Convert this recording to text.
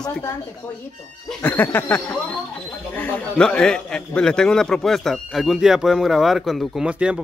Bastante pollito. No, les tengo una propuesta. Algún día podemos grabar cuando con más tiempo.